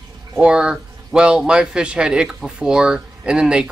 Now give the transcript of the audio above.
Or, well, my fish had ick before and then they